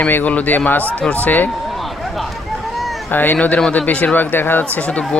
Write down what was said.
এগুলো দিয়ে মাছ ধরছে। এই নদীর মধ্যে বেশিরভাগ দেখা যাচ্ছে শুধু।